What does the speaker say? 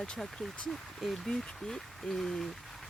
Çakra için büyük bir